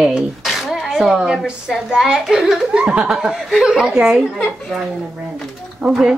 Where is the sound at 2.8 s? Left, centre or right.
Centre.